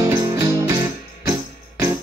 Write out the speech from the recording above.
(no speech)